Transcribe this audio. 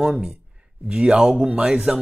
Nome de algo mais.